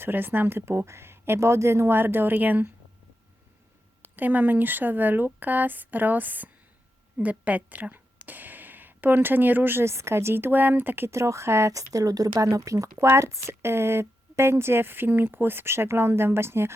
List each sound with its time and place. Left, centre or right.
0.0 s a woman's voice: right
2.0 s speech: right
4.0 s a woman's voice: right
9.9 s speech: right
11.1 s a woman's voice: right
11.7 s speech: right
13.1 s a woman's voice: right